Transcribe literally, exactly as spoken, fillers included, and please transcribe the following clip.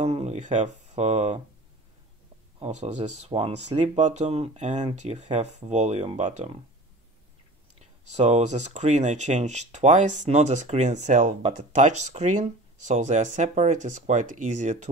You have uh, also this one sleep button, and you have volume button. So the screen I changed twice, not the screen itself, but the touch screen. So they are separate, it's quite easy to